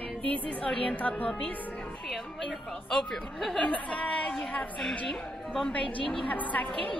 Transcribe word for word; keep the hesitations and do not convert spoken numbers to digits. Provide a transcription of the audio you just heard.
This is Oriental Poppies. Opium, wonderful. Opium. Inside you have some gin, Bombay gin, you have sake.